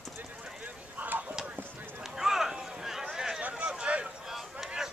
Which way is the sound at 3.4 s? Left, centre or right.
Right.